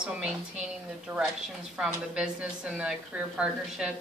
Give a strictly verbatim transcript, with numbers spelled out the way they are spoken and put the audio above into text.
Maintaining the directions from the business and the career partnership.